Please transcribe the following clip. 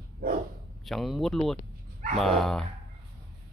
Trắng muốt luôn. Mà.